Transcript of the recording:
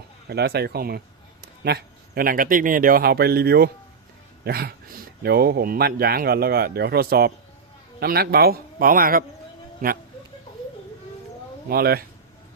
เวลาใส่ข้อมือ นะเดี๋ยวหนังกระติกนี่เดี๋ยวเราไปรีวิว เดี๋ยวผมมัดยางก่อนแล้วก็เดี๋ยวทดสอบ น้ำหนักเบาเบามากครับ เนี่ย มาเลย